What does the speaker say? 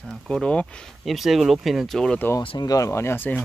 자, 고로 잎색을 높이는 쪽으로 더 생각을 많이 하세요.